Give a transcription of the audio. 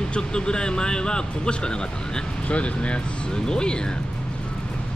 ちょっとぐらい前はここしかなかったんだね。そうですね。すごいね。